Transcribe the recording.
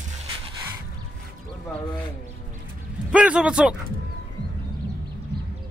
Penis.